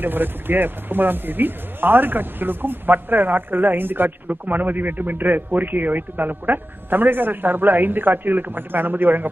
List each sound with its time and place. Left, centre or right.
0.0 s speech: right